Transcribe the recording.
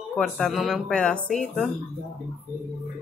Cortándome un pedacito.